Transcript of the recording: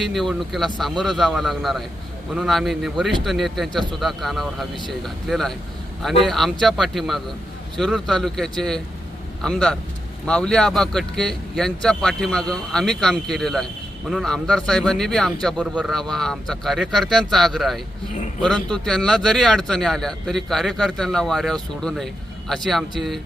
निवडणुकीला सामोरं जावं लागणार आहे. म्हणून आम्ही वरिष्ठ नेत्यांच्या सुद्धा कानावर हा विषय घातलेला आहे आणि आमच्या पाठीमागं शिरूर तालुक्याचे आमदार माऊली आबा कटके यांच्या पाठीमागं आम्ही काम केलेलं आहे. म्हणून आमदार साहेबांनी बी आमच्याबरोबर राहावा हा आमचा कार्यकर्त्यांचा आग्रह आहे. परंतु त्यांना जरी अडचणी आल्या तरी कार्यकर्त्यांना वाऱ्यावर सोडू नये अशी आमची.